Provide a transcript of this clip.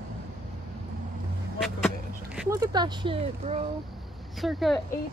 Look at that shit, bro. Circa 8.